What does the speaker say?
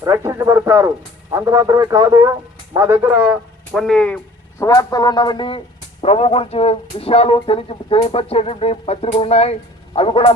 రక్షించబడతారు. అంత మాత్రమే కాదు, మా దగ్గర కొన్ని సువార్తలు ఉన్నవండి. ప్రభు గురించి విషయాలు తెలియపరిచేటువంటి పత్రికలు ఉన్నాయి. అవి కూడా.